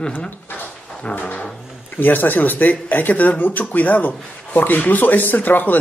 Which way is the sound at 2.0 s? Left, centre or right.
Left.